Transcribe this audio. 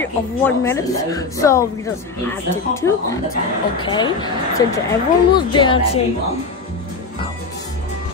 Of 1 minute, so we just have to do that, okay? Since everyone was dancing.